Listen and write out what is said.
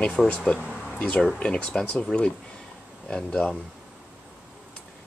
First, but these are inexpensive, really, and.